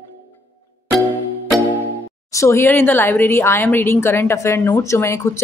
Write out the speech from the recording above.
So here in the library I am reading current affair notes जो मैंने खुद से।